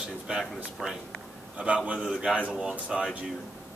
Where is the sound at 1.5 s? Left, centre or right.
Right.